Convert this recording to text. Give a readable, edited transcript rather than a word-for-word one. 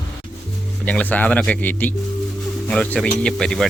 അപ്പം ഞങ്ങൾ സാധനമൊക്കെ കയറ്റി ഞങ്ങളൊരു ചെറിയ പരിപാടി.